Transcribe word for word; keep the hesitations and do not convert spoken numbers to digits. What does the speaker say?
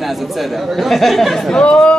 זה בסדר.